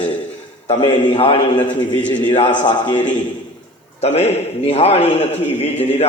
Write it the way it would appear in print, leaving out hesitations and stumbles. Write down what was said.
તમે નિહાળી નથી વીજ નિરાશા કેરી, તમે નિહાળી નથી વીજ.